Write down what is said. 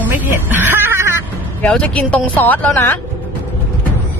ไม่เผ็ด เดี๋ยวจะกินตรงซอสแล้วนะ